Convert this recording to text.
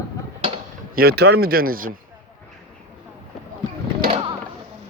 Yeter mi Deniz'im?